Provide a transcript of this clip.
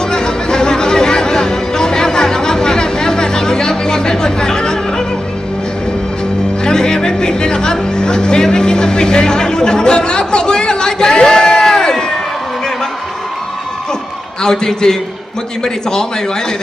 น้องแพ้แฟดนะครับพี่แพ้แฟด ขออนุญาตไม่มีแฟลช เปิดแฟลชนะครับ แล้วเพไม่ปิดเลยเหรอครับเพไม่คิดจะปิดเลยเหรอครับ จบแล้วปรบมือให้กับ LYKN เหนื่อยมาก เอาจริง ๆ เมื่อกี้ไม่ได้ซ้อมอะไรไว้เลยนะ